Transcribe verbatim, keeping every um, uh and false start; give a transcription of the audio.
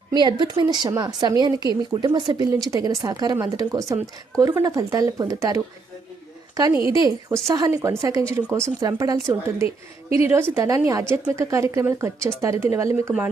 మీ అద్భుతమైన శ్రమ సమయానికి మీ కుటుంబ సభ్యుల నుంచి తగిన సహకారం అందడం కోసం కోరుకున్న ఫలితాలను పొందుతారు. కానీ ఇదే ఉత్సాహాన్ని కొనసాగించడం కోసం శ్రమపడాల్సి ఉంటుంది. మీరు ఈరోజు ధనాన్ని ఆధ్యాత్మిక కార్యక్రమాలు ఖర్చు చేస్తారు. దీనివల్ల మీకు.